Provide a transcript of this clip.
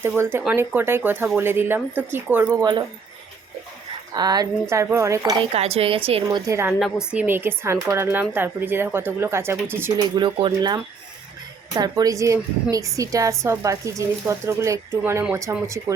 বলতে অনেক কটাই কথা বলে দিলাম, তো কি করব বলো। আর তারপর অনেক কটাই কাজ হয়ে গেছে, এর মধ্যে রান্না বসিয়ে মেয়েকে স্নান করালাম। তারপরে যে দেখো কতগুলো কাচাকুচি ছিল এগুলো করলাম। তারপরে যে মিক্সিটা সব বাকি জিনিসপত্রগুলো একটু মানে মোছামুছি করে।